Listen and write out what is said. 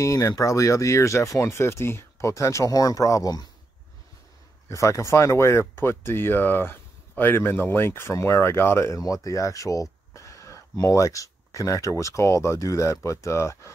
And probably other years F-150 potential horn problem. If I can find a way to put the item in the link from where I got it and what the actual Molex connector was called, I'll do that. But